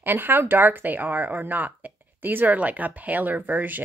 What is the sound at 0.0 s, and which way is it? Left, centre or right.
A woman's voice, right.